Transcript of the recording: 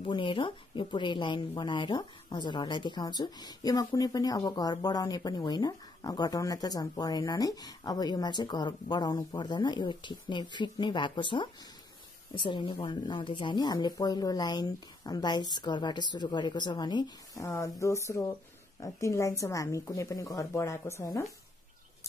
बुनेर यो पुरै लाइन बनाएर हजुरहरूलाई देखाउँछु। योमा कुनै पनि अब घर बढाउने पनि होइन, घटाउन त झन् परेन नै। अब योमा चाहिँ घर बढाउनु पर्दैन, यो ठिक नै फिट नै भएको छ। यसरी नै बनाउँदै जाने। हामीले पहिलो लाइन 22 घरबाट सुरु गरेको छ भने दोस्रो 3 लाइनसम्म हामी कुनै पनि घर बढाएको छैन।